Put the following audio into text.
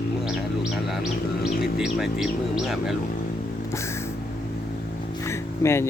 เมื่อหาลูกหาหลานมันก็มีติดไม้ติดมือเมื่อแม่ลูก แม่น.